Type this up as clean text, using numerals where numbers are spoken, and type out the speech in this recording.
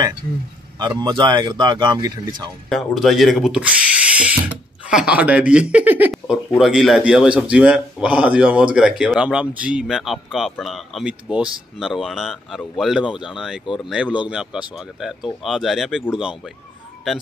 और मजा आया करता गांव की ठंडी छांव में। उड़ जाइए रे कबूतर। डाल दिए और पूरा घी ला दिया भाई सब्जी में। वाह जी वाह, मौज कर रखी है। राम राम जी, मैं आपका अपना अमित बॉस नरवाना और वर्ल्ड में बजाना एक और नए व्लॉग में आपका स्वागत है। तो आज आ रहे हैं पे गुड़गांव भाई।